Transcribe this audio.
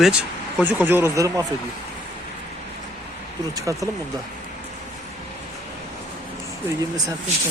Koca koca horozları mahvediyor. Durun çıkartalım bunu da. Şuraya 20 santim.